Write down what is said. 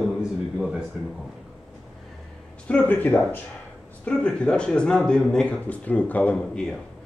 Analiza bi bila beskrajno komplikovana. Struja prekidača. Struja prekidača, ja znam da imam nekakvu struju kalema IL.